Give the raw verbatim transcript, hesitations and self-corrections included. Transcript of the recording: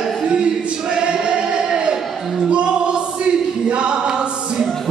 Nkosi yazi.